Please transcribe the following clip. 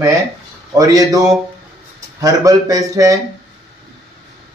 है। और ये दो हर्बल पेस्ट है।